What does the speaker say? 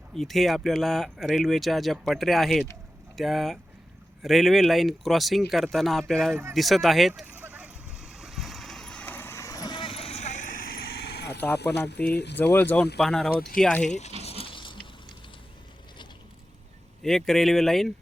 इथे आपल्याला रेल्वेच्या ज्या पटऱ्या आहेत त्या railway line crossing करताना आपल्याला दिसत आहेत. आता आपण अगदी जवळ जाऊन पाहणार आहोत. ही आहे एक रेल्वे लाईन.